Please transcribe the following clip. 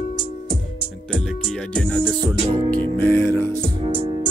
Entelequia llena de solo quimeras.